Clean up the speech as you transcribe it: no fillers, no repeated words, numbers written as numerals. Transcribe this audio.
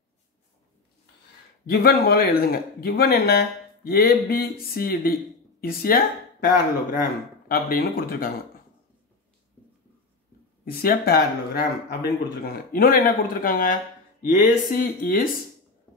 Given முதல்ல எழுதுங்க. Given என்ன? ABCD is a parallelogram அப்படின்னு கொடுத்துருக்காங்க. Is a parallelogram அப்படின்னு கொடுத்துருக்காங்க. இன்னொன்று என்ன கொடுத்துருக்காங்க? AC is